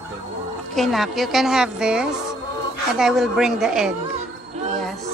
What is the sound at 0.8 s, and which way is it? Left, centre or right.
A woman's voice, centre.